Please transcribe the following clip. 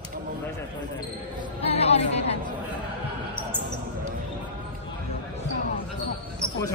我哋計睇。